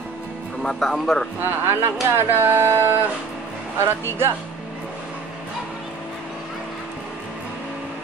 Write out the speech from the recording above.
Permata amber. Nah, anaknya ada 3.